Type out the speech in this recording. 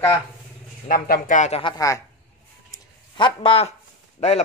500k cho H2. H3 đây là.